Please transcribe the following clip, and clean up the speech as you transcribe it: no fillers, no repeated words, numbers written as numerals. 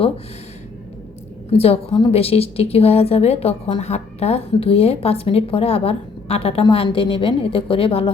যখন বেশি স্টিকি হয়ে যাবে তখন হাতটা ধুয়ে 5 মিনিট পরে আবার আটাটা ময়ান দিয়ে নেবেন, এতে করে ভালো।